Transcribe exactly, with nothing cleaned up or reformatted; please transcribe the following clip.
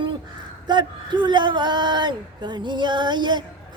கற்றுளவான் கனியாய.